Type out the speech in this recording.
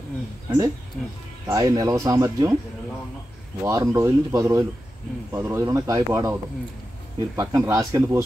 అండి. కాయ నిల్వ సామర్థ్యం వారం రోజుల నుంచి 10 రోజులు, 10 రోజులున్న కాయ పాడవదు. మీరు పక్కన రాసి కింద పోసు.